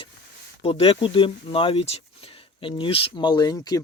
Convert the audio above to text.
Подекуди навіть ніж маленькі.